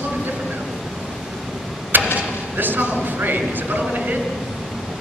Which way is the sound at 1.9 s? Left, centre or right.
Right.